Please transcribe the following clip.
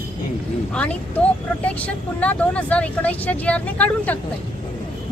आणि तो प्रोटेक्शन पुन्हा 2019च्या GRने काढून टाकताय.